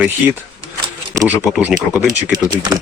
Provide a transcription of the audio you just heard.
Перехід. Дуже потужні крокодильчики тут йдуть.